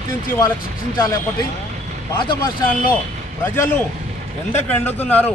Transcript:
గుర్తించి వాళ్ళకి శిక్షించాలి. ఒకటి, పాత బస్టాండ్లో ప్రజలు ఎండకు ఎండుతున్నారు.